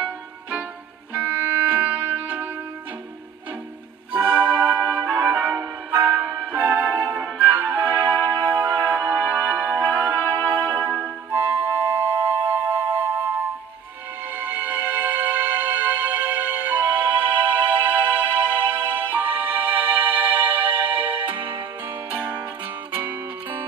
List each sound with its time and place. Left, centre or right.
0.0 s music: right
4.1 s music: centre
10.3 s music: left
11.3 s music: right
22.9 s music: right